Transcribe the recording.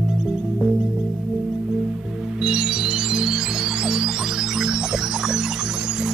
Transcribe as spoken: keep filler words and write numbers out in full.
(no speech)